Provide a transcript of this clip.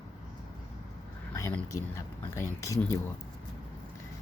มาให้มันกินครับ มันก็ยังกินอยู่